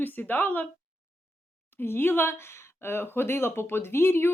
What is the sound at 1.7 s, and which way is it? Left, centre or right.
Speech, left.